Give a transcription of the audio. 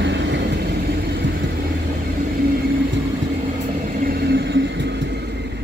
(no speech)